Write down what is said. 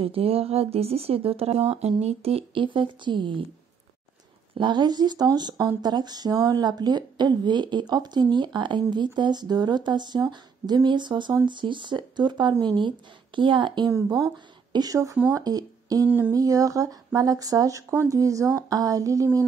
Des essais de traction ont été effectués. La résistance en traction la plus élevée est obtenue à une vitesse de rotation 2066 tours par minute qui a un bon échauffement et un meilleur malaxage conduisant à l'élimination.